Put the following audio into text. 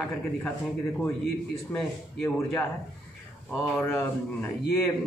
करके दिखाते हैं कि देखो ये इसमें ये ऊर्जा है और ये।